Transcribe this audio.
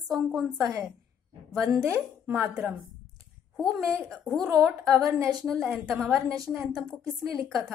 Song कौन सा है? Vande Mataram. Who wrote our national anthem? हमारे नेशनल एंथम को किसने लिखा था?